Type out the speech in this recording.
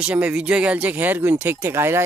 Perşembe video gelecek. Her gün tek tek ayrı.